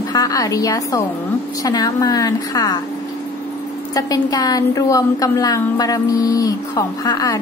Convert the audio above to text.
พระอริยสงฆ์ชนะมารค่ะ จะเป็นการรวมกำลังบารมีของพระอ